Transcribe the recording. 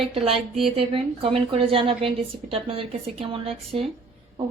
একটা লাইক দিয়ে দেবেন, কমেন্ট করে জানাবেন রেসিপিটা আপনাদের কাছে কেমন লাগছে।